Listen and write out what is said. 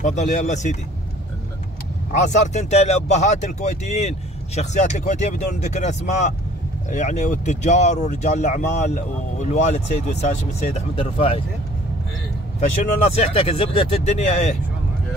تفضل يلا سيدي. عاصرت انت الابهات الكويتيين، شخصيات الكويتية بدون ذكر أسماء يعني، والتجار ورجال الأعمال والوالد سيد هاشم السيد أحمد الرفاعي. فشنو نصيحتك زبدة الدنيا إيه؟